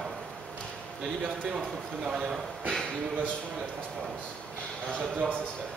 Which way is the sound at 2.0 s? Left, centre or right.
Centre.